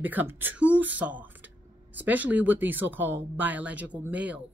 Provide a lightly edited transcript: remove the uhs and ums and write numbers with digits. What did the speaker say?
Become too soft, especially with these so-called biological males.